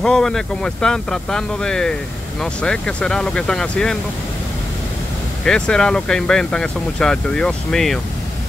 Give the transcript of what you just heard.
Jóvenes como están tratando de, no sé qué será lo que están haciendo. ¿Qué será lo que inventan esos muchachos? Dios mío.